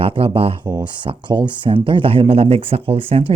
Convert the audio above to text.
Nagtatrabaho sa call center dahil malamig sa call center.